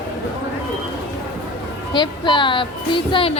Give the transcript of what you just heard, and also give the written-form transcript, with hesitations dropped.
हे फ्रीचं आहे ना.